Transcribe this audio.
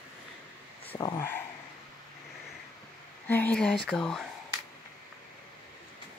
So there you guys go.